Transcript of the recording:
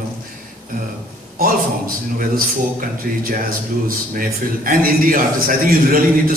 All forms, whether it's folk, country, jazz, blues, mehfil, and indie artists. I think you really need to